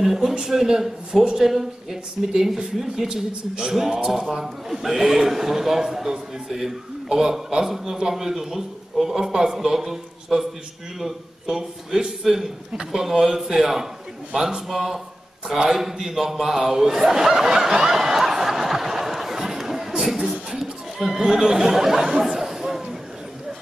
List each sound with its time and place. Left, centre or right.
0.0 s a man's voice: centre